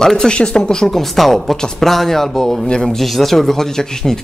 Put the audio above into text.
Ale coś się z tą koszulką stało podczas prania albo, nie wiem, gdzieś zaczęły wychodzić jakieś nitki.